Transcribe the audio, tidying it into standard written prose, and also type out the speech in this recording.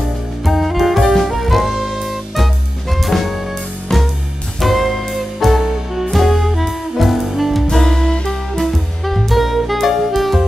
(no speech)